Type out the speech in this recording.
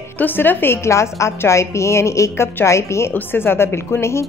तो सिर्फ एक ग्लास आप चाय पिएं, यानी एक कप चाय पिएं, उससे ज़्यादा बिल्कुल नहीं।